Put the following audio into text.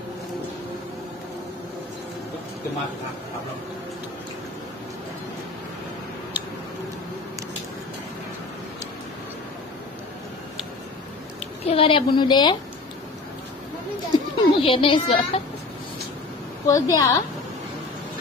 के गरे बुनुले? मुख हेर्ने यसो। पोल्दिया।